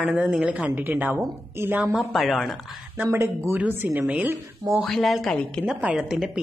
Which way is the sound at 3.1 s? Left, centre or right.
Right.